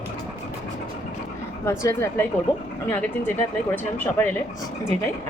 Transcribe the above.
Moisturiser apply করবো। আমি আগের দিন যেটা অ্যাপ্লাই করেছিলাম শপারেলে, যেটাই।